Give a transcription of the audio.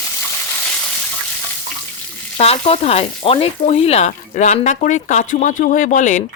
তার কথায় অনেক মহিলা রান্না করে কাচুমাচু হয়ে বলেন,